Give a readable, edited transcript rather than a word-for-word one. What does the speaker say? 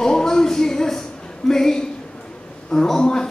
All those years, me and all my